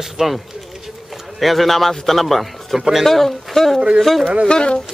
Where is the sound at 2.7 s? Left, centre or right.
Centre.